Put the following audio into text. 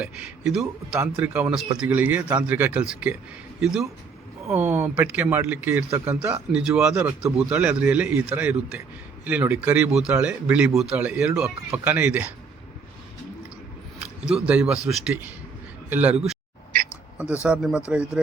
ಇದು ತಾಂತ್ರಿಕ ವನಸ್ಪತಿಗಳಿಗೆ, ತಾಂತ್ರಿಕ ಕೆಲಸಕ್ಕೆ. ಇದು ಪೆಟ್ಟಿಗೆ ಮಾಡಲಿಕ್ಕೆ ಇರ್ತಕ್ಕಂಥ ನಿಜವಾದ ರಕ್ತ ಭೂತಾಳೆ. ಅದರ ಎಲೆ ಈ ಥರ ಇರುತ್ತೆ. ಇಲ್ಲಿ ನೋಡಿ, ಕರಿ ಭೂತಾಳೆ, ಬಿಳಿ ಭೂತಾಳೆ ಎರಡು ಅಕ್ಕಪಕ್ಕನೇ ಇದೆ. ಇದು ದೈವ ಸೃಷ್ಟಿ ಎಲ್ಲರಿಗೂ. ಮತ್ತು ಸರ್, ನಿಮ್ಮ ಹತ್ರ ಇದ್ದರೆ.